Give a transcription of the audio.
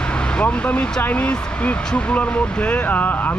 কম দামি চাইনিজ পিচ্ছুগুলোর মধ্যে আমি